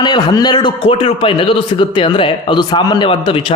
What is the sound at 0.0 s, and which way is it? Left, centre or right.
A man's voice, centre.